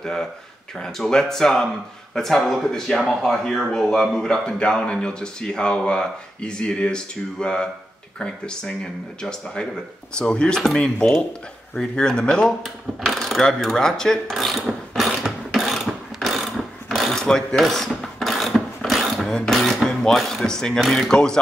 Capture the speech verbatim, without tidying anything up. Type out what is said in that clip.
Uh, trans. So let's um, let's have a look at this Yamaha here. We'll uh, move it up and down, and you'll just see how uh, easy it is to, uh, to crank this thing and adjust the height of it. So here's the main bolt right here in the middle. Just grab your ratchet, just like this, and you can watch this thing. I mean, it goes